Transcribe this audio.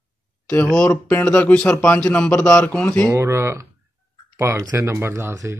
تے ہور پنڈ دا کوئی سرپنچ، نمبردار کون سی؟ ہور بھاگ سنگھ نمبردار سی۔